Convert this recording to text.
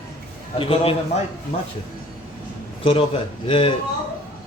A korowę macie? Korowę.